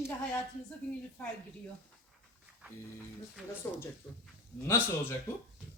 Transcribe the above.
Şimdi hayatınıza bir Nilüfer giriyor. Nasıl olacak bu? Nasıl olacak bu?